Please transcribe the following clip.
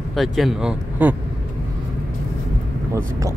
再见哦，哼，我是狗。